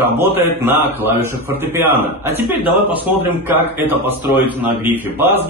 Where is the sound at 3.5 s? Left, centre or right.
Centre.